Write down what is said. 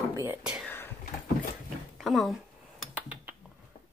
Bit. Come on.